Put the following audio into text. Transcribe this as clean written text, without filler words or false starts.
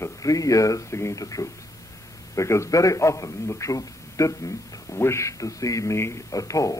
For 3 years singing to troops, because very often the troops didn't wish to see me at all.